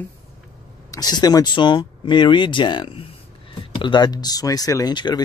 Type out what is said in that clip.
Sistema de som Meridian. Qualidade de som excelente. Quero ver.